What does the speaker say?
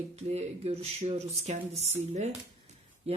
Sürekli görüşüyoruz kendisiyle.